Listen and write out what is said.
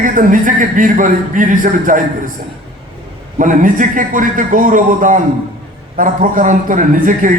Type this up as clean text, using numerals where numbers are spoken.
নিজেকে বীর হিসেবে জাহির করেছেন, মানে নিজেকে করিতে গৌরব দান, তারা প্রকারান্তরে নিজেকে।